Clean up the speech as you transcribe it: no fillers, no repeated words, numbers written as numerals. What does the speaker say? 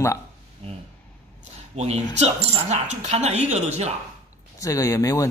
的。嗯，我给你，这不算啥，就看那一个都行了。这个也没问。